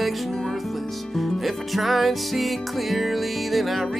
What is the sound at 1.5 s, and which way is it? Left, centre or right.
Music, centre.